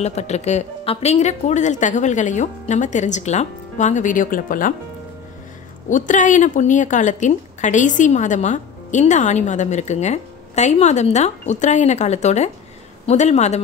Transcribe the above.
சொல்லப்பட்டிருக்கு அப்படிங்கிற கூடுதல் தகவல்களையும் நம்ம தெரிஞ்சுக்கலாம். வாங்க வீடியோக்குள்ள போலாம். உத்தராயண புண்ணிய காலத்தின் கடைசி மாதமா இந்த ஆனி மாதம் இருக்குங்க. தை மாதம் தான் உத்தராயண காலத்தோட முதல் மாதம்.